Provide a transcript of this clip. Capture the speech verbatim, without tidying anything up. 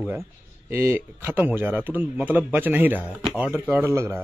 है ये ख़त्म हो जा रहा है तुरंत, मतलब बच नहीं रहा है, ऑर्डर पे ऑर्डर लग रहा है।